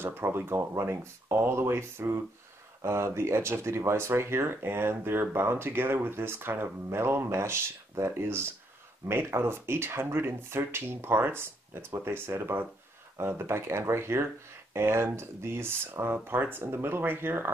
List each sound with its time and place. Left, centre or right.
0.0 s speech: right